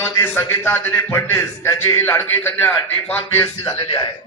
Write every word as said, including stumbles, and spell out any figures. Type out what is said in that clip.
होती संगीता दिलीप फडणीस यांची ही लाडकी कन्या D pharm BSc झालेली आहे.